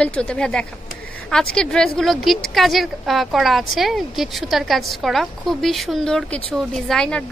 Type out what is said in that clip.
টুতে ভাইয়া দেখা। আজকের ড্রেসগুলো গিট কাজের করা আছে, গিট সুতার কাজ করা, খুবই সুন্দর কিছু ডিজাইনার।